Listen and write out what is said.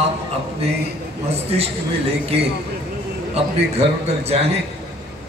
आप अपने मस्तिष्क में लेके अपने घरों तक जाएं।